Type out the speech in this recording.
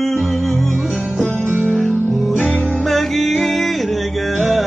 Muring magirega.